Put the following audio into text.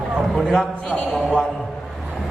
ขอบคุณนะครับสำหรับรางวัล